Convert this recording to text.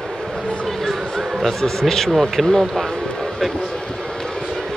Das ist nicht nur Kinderbecken.